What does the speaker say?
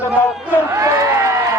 Naw.